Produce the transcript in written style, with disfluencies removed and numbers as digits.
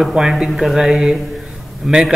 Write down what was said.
Poynting कर रहा है ये। मैं।